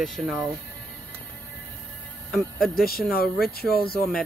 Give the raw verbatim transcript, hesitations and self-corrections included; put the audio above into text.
Additional, um, additional rituals or